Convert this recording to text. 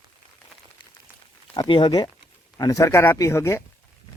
આપી હગે અને સરકાર આપી હગે.